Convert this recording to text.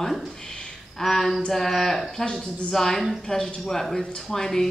And pleasure to design, pleasure to work with Twining